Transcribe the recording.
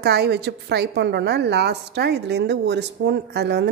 காய் வச்சு ஃப்ரை பண்ணுறோன்னா லாஸ்ட்டாக இதுலேருந்து ஒரு ஸ்பூன் அதில் வந்து.